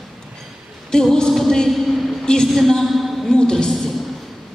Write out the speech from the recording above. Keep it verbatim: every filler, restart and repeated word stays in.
Ти, Господи, істина мудрості.